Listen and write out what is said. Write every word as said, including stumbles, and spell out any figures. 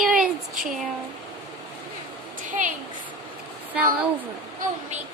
Here is chair. Thanks. Fell over. Oh, make.